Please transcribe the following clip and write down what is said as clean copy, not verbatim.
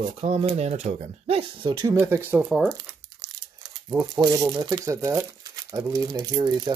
Common and a token. Nice. So 2 mythics so far. Both playable mythics at that. I believe Nahiri is